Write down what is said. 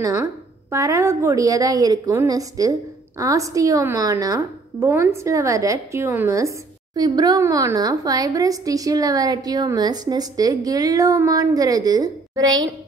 பரவக்கூடியதாக இருக்கும். நெக்ஸ்ட்டு ஆஸ்டியோமானா போன்ஸில் வர tumours, ஃபிப்ரோமானா fibrous டிஷ்யூவில் வர டியூமர்ஸ். Next கில்லோமான்கிறது brain.